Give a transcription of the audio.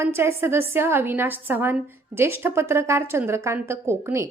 पंचायत सदस्य अविनाश चव्हाण, ज्येष्ठ पत्रकार चंद्रकांत कोकणे.